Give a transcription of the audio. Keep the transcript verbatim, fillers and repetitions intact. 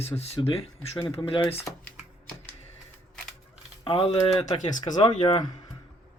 Ось сюди, якщо я не помиляюсь. Але, так як сказав, я.